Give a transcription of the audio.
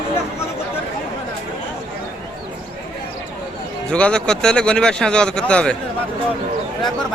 যোগাযোগ করতে হলে গনি ভাইয়ের সঙ্গে যোগাযোগ করতে হবে।